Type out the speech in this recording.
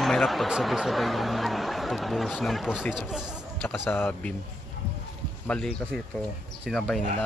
Mahirap pagsabay-sabay yung pagbuhos ng poste tsaka sa beam. Mali kasi ito, sinabay nila.